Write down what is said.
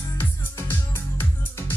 (no speech)